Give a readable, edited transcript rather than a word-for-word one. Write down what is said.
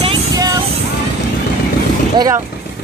Thank you. There you go.